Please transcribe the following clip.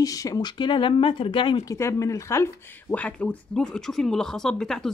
مشكلة لما ترجعي من الكتاب من الخلف وتشوفي الملخصات بتاعته.